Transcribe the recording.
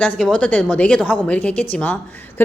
5개, 뭐 어떨 때는 뭐 4개도 하고 뭐 이렇게 했겠지 뭐.